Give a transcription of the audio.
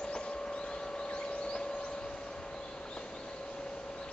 (no speech)